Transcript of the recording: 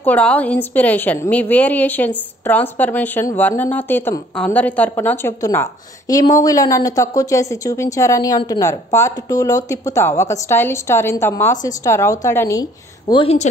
కూడా ఇన్స్పిరేషన్. మీ variations, transformation వర్ణనాతీతం. అందరి తరపున చెబుతున్నా. ఈ మూవీలో నన్ను తక్కువ చేసి చూపించారని అంటున్నారు. పార్ట్ 2లో తిప్పుతా. ఒక స్టైలిష్ స్టార్ ఇంత మాస్ స్టార్ అవుతాడని ఊహించ.